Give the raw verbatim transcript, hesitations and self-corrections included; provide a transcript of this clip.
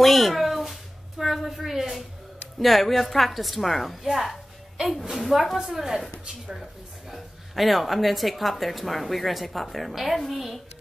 Tomorrow, tomorrow's my free day. No, we have practice tomorrow. Yeah. And Mark wants to go to that cheeseburger place. I know. I'm going to take Pop there tomorrow. We're going to take Pop there tomorrow. And me.